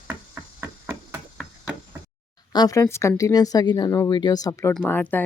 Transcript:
Friends, continuous ಆಗಿ ನಾನು videos upload ಮಾಡ್ತಾ.